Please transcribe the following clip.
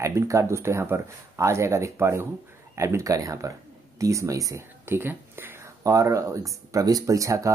Admit card दोस्तों यहाँ पर आ जाएगा, देख पा रहे हो एडमिट कार्ड यहाँ पर 30 मई से, ठीक है। और प्रवेश परीक्षा का।